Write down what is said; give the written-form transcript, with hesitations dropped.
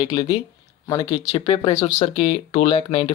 Vehicle ఇది. మనకి చెప్పే ప్రైస్ వచ్చేసరికి 2,90.